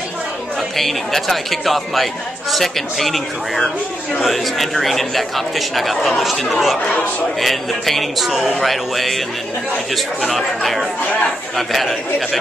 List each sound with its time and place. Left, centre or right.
0.7 s speech: centre
6.9 s a man's voice: left
7.3 s speech: centre